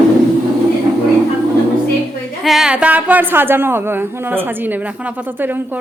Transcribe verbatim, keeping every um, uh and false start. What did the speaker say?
হ্যাঁ, তারপর সাজানো হবে, ওনারা সাজিয়ে নেবেন। এখন আপাতত এরকম।